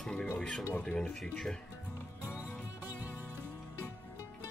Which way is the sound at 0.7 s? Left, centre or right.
Left.